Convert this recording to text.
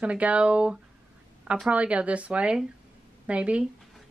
I'll probably go this way, maybe.